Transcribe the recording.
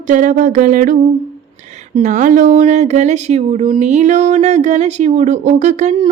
తెరవగలడు. నాలోన గల శివుడు నీలోన గల శివుడు ఒక కన్ను.